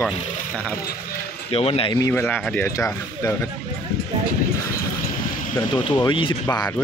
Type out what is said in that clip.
ก่อนนะครับ เดี๋ยววันไหนมีเวลาเดี๋ยวจะเดิน ตัวๆ20 บาทเว้ย